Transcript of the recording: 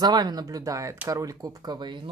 За вами наблюдает король кубковый.